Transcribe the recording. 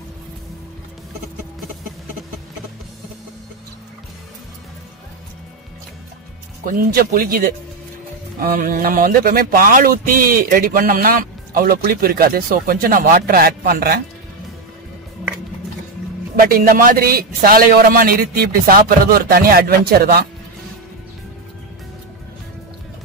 கொஞ்சம் புளிக்குது. நம்ம வந்து எப்பவுமே பால் ஊத்தி ரெடி பண்ணோம்னா அவ்வளோ புளிப்பு இருக்காது. ஸோ கொஞ்சம் நான் வாட்டர் ஆட் பண்றேன். பட் இந்த மாதிரி சாலையோரமா நிறுத்தி இப்படி சாப்பிட்றது ஒரு தனி அட்வென்ச்சர் தான்.